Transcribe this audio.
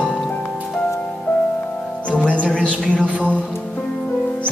The weather is beautiful.